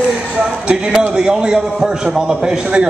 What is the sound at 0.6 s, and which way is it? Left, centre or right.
A man's voice, centre.